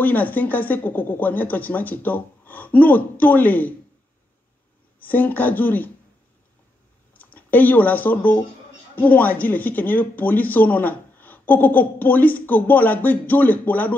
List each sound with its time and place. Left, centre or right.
0.0 s speech: left
5.0 s speech: left
7.2 s speech: left